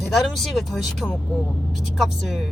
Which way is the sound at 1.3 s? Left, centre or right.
Centre.